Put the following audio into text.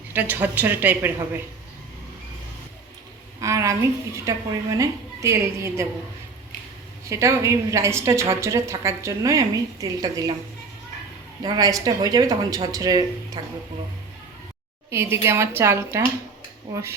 সেটা ঝরঝরে টাইপের হবে। আর আমি কিছুটা পরিমাণে তেল দিয়ে দেব, সেটাও এই রাইসটা ঝরঝরে থাকার জন্যই আমি তেলটা দিলাম। যখন রাইসটা হয়ে যাবে তখন ঝরঝরে থাকবে পুরো। এইদিকে আমার চালটা পুরো।